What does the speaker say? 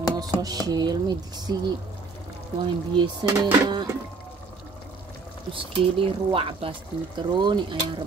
Noo soo shiilmay digsigii, waan biyeysanaynaa. Nuskeelii ruwac baasta makarooni ayaan.